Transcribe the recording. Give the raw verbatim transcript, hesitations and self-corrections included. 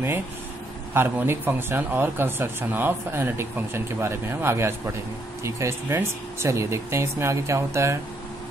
में harmonic function और construction of analytic function के बारे में हम आगे आज पढ़ेंगे। ठीक है स्टूडेंट्स, चलिए देखते हैं इसमें आगे क्या होता है।